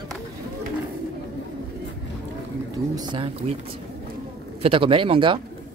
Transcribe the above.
12, 5, 8. Faites à combien les mangas?